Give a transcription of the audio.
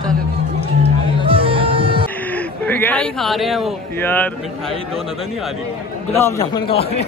मिठाई खा रहे हैं वो यार, मिठाई दो नजर नहीं आ रही, गुलाब जामुन खा रहे हैं।